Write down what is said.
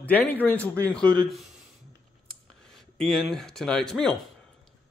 Danny Greens will be included in tonight's meal.